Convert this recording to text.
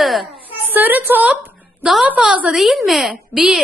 Sarı top daha fazla değil mi? 1.